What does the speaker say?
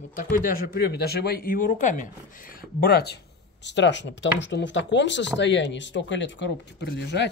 Вот такой даже приемник, даже его руками брать страшно, потому что, ну, в таком состоянии столько лет в коробке пролежать.